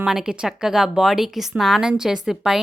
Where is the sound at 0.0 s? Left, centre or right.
Centre.